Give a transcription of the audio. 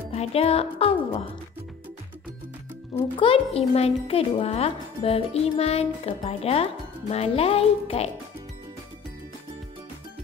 Kepada Allah. Rukun iman kedua, beriman kepada malaikat.